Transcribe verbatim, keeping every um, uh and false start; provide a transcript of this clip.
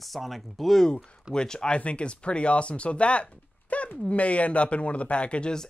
Sonic Blue, which I think is pretty awesome. So that, that may end up in one of the packages.